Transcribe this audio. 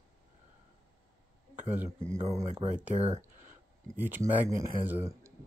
Because if you can go like right there, each magnet has a